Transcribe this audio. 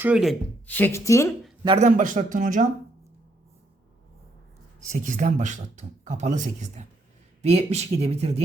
Şöyle çektin. Nereden başlattın hocam? 8'den başlattın. Kapalı 8'den. Ve 72'de bitirdin.